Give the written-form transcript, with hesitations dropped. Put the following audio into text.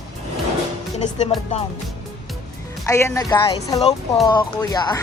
Kinis Mardan. Ayan na guys. Hello po, kuya.